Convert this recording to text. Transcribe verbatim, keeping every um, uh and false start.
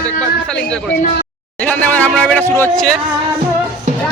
দেখবা, বিশাল এনজয় করেছি। এখান থেকে আমাদের রামনবমীটা শুরু হচ্ছে।